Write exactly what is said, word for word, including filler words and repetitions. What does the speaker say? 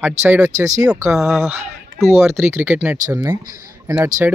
అటు సైడ్ వచ్చేసి ఒక two or three cricket nets ఉన్నాయి. అండ్ అటు సైడ్.